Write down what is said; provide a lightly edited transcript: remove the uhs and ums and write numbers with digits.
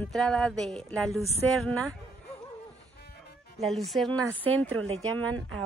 Entrada de la Lucerna Centro le llaman a.